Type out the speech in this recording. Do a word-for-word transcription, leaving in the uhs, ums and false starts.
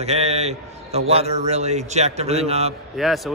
Like, hey, the weather really jacked everything We, up. Yeah, so.